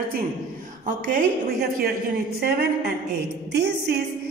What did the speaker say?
13. Okay, we have here unit 7 and 8. This is